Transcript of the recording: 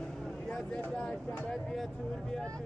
بیا ضد حشرات، بیا تور، بیا.